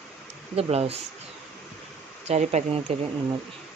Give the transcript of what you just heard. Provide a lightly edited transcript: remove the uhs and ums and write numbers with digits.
இது blouse. Sorry பார்த்தீங்கன்னா தெரியும் இந்த மாதிரி.